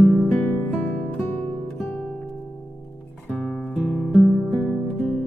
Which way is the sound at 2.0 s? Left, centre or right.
Centre.